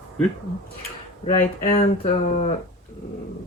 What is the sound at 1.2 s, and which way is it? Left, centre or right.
Speech, centre.